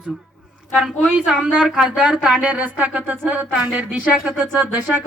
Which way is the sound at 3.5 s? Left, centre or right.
Centre.